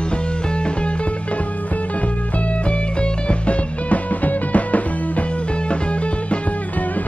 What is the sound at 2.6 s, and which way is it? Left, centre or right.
Music, left.